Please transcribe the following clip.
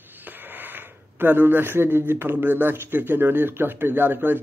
Per una serie di problematiche che non riesco a spiegare qua in